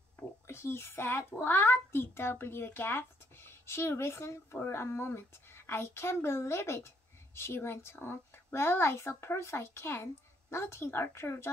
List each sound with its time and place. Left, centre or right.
0.5 s a child's voice: left